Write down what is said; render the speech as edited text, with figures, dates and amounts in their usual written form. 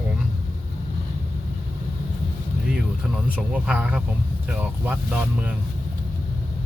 ผม นี่อยู่ถนนสงประภาครับผม จะออกวัดดอนเมือง